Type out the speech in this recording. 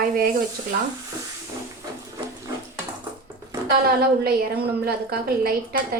காய் வேக வச்சுக்கலாம். மசாலாலாம் உள்ளே இறங்கணும்ல, அதுக்காக லைட்டாக.